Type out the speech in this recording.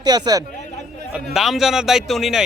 আছেন, দাম জানার দায়িত্ব উনি নাই।